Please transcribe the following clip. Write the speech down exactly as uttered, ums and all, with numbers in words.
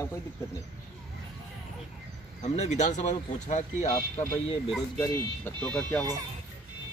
कोई दिक्कत नहीं। हमने विधानसभा में पूछा कि आपका भाई ये बेरोजगारी भत्तों का क्या हुआ?